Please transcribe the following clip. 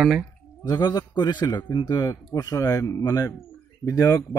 যোগাযোগ করেছিল, কিন্তু মানে বিধায়ক।